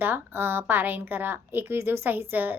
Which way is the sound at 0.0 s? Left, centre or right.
Right.